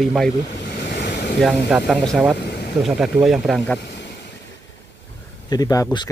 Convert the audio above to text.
5 itu yang datang pesawat, terus ada dua yang berangkat. Jadi bagus.